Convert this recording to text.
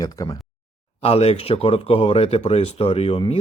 Маєтками. Але якщо коротко говорити про історію міста,